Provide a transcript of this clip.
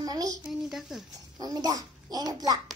Mami. Yang ni dah ke? Mami dah. Yang ni pula.